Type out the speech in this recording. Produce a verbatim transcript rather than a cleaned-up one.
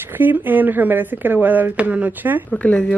Cream and her medicine que le voy a dar ahorita en la noche porque le dio.